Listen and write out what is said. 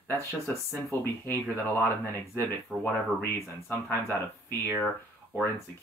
That's just a sinful behavior that a lot of men exhibit for whatever reason, sometimes out of fear or insecurity.